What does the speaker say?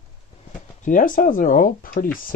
So the art styles are all pretty